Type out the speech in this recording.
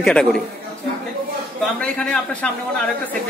Category. তো আমরা এখানে আপনার সামনে মনে আরেকটা সেট।